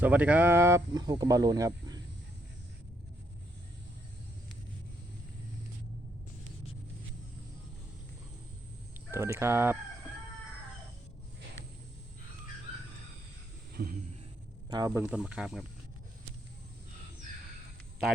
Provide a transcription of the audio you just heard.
สวัสดีครับพบกับบอลลูนครับ สวัสดีครับ พาเบิ่งต้นมะขามครับ